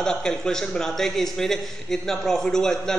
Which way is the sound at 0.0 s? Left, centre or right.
Centre.